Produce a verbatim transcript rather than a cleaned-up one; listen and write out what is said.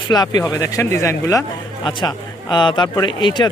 Fluffy হবে, দেখছেন ডিজাইনগুলো। আচ্ছা, তারপরে এইটা।